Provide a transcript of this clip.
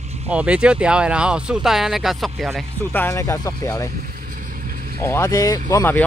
哦，袂少条的啦吼，束带按呢共缩掉咧，束带按呢共缩掉咧。哦，啊这我嘛袂。